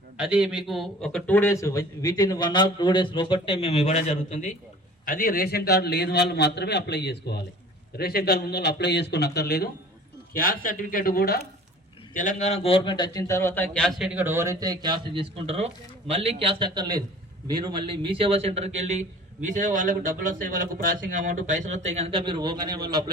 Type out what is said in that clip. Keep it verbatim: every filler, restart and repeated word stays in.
అది మీకు ఒక two days within one or two days లోపట్టే మేము ఇవ్వడం జరుగుతుంది. అది రేషన్ కార్డు లేని వాళ్ళు మాత్రమే అప్లై చేసుకోవాలి. రేషన్ కార్డు ఉన్న వాళ్ళు అప్లై చేసుకుని అక్కర్లేదు. క్యాస్ట్ సర్టిఫికేట్ కూడా తెలంగాణ గవర్నమెంట్ వచ్చిన తర్వాత క్యాస్ట్ సర్టిఫికేట్ ఎవరైతే క్యాస్ట్ తీసుకుంటారో మళ్ళీ క్యాస్ట్ అక్కర్లేదు. మీరు మళ్ళీ మీ సేవా సెంటర్కి వెళ్ళి మీ సేవ వాళ్ళకు డబ్బులు వస్తాయి, వాళ్ళకు ప్రాసెసింగ్ అమౌంట్ పైసలు వస్తాయి కనుక మీరు పోగానే వాళ్ళు అప్లై.